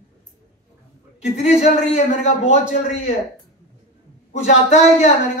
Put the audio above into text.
कितनी चल रही है? मैंने कहा बहुत चल रही है। कुछ आता है क्या? मैंने कहा।